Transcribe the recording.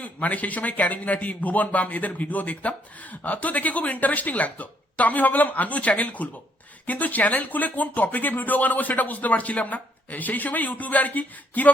মানে সেই সময় ক্যারিমিনাটি, ভুবন বাম এদের ভিডিও দেখতাম, তো দেখে খুব ইন্টারেস্টিং লাগতো। তো আমি ভাবলাম আমিও চ্যানেল খুলবো, কিন্তু চ্যানেল খুলে কোন টপিকে ভিডিও বানাবো সেটা বুঝতে পারছিলাম না। সেই সময় ইউটিউবে আর কি কিভাবে